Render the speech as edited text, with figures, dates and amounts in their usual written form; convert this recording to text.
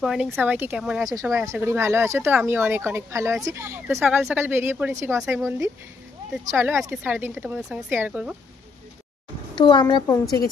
Morning সবাইকে, কেমন আছো সবাই? আশা করি ভালো আছো। তো আমি অনেক অনেক ভালো আছি। তো সকাল সকাল বেরিয়ে পড়েছি গোসাই মন্দির। তো চলো আজকে সারাদিনটা তোমাদের সঙ্গে শেয়ার করব। তো আমরা পৌঁছে গেছি।